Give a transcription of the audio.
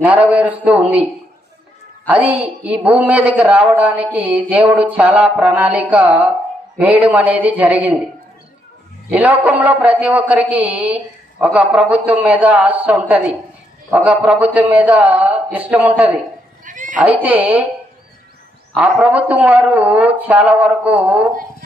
నెరవేరుస్తూ ఉంది. అది ఈ భూమి మీదకి రావడానికి దేవుడు చాలా ప్రణాళిక వేయడం అనేది జరిగింది. ఈ లోకంలో ప్రతి ఒక్కరికి ఒక ప్రభుత్వం మీద ఆశ ఉంటుంది, ఒక ప్రభుత్వం మీద ఇష్టం ఉంటుంది. అయితే ఆ ప్రభుత్వం వారు చాలా వరకు.